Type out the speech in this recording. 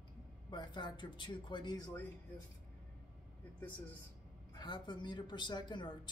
by a factor of 2 quite easily if this is half a meter per second or